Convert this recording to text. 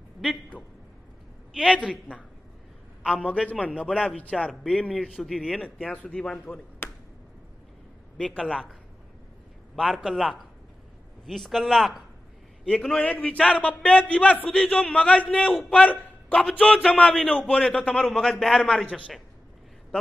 Ditto એ જ રીતના આ મગજમાં નબળા વિચાર 2 મિનિટ સુધી રહે ને ત્યાં સુધી વાંધો નહીં. 2 કલાક, 12 કલાક, 20 કલાક, એકનો એક વિચાર 2 દિવસ સુધી જો મગજને ઉપર કબજો જમાવીને ઉભો રહે તો તમારું મગજ બહાર મારી જશે.